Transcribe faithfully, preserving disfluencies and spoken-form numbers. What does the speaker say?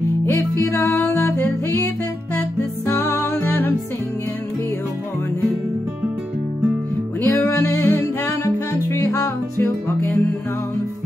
If you don't love it, leave it. Let the song that I'm singing be a warning. When you're running down a country horse, you're walking on the